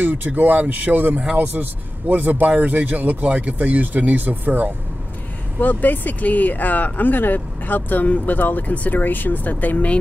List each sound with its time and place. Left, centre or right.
0.0 s a man's voice: right
5.6 s speech: left